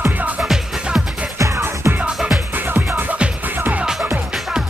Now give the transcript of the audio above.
We are the bass, it's time to get down. We are the bass, we are the bass, we are the bass, it's time.